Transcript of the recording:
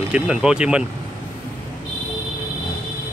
9 thành phố Hồ Chí Minh.